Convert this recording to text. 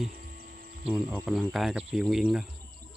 นู่นออกกำลังกายกับปีอุงอิงก็